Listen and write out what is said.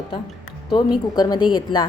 होता, तो मी कुकरमध्ये घेतला.